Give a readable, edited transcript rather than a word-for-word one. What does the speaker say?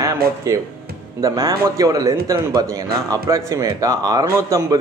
Mammoth cave. இந்த mammoth கேவோட length என்னன்னு பார்த்தீங்கன்னா அப்ராக்சிமேட்டாக 650